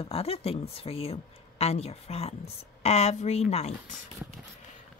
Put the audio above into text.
Of other things for you and your friends every night.